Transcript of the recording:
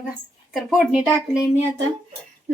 तर फोडणी टाकले मी आता.